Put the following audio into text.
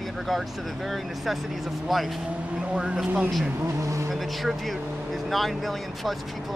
In regards to the very necessities of life in order to function. And the tribute is 9 million plus people.